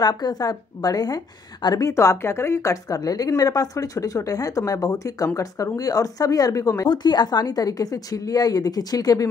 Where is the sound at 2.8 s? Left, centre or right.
Left.